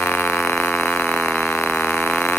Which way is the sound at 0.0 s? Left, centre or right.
Left.